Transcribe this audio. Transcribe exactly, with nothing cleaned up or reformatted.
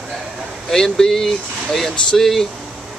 A and B, A and C.